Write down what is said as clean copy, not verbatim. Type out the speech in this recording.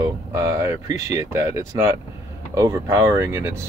I appreciate that. It's not overpowering in its